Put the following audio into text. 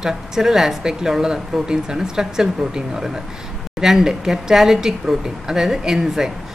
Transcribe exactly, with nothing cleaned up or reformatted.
Structural ആസ്പെക്റ്റിലുള്ള proteins ആണ് structural protein എന്ന് പറയുന്നത്. രണ്ട്, കറ്റാലിറ്റിക് പ്രോട്ടീൻ, അതായത് എൻസൈം.